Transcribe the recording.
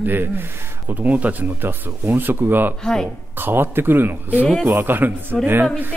で、子どもたちの出す音色がこう変わってくるのがすごくわかるんですよね。それは見て。